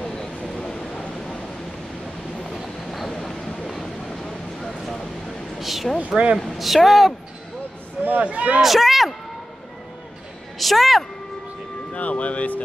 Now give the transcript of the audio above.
Shrimp. Shrimp. Shrimp. Come on, shrimp. Shrimp. Shrimp. No, why waste?